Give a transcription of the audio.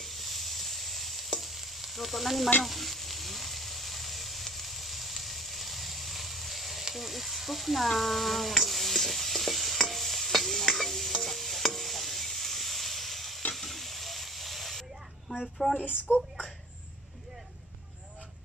Luto na ni Mano. So it's cooked now. My prawn is cooked.